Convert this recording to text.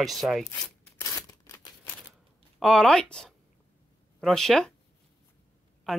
I say. Alright, Russia. And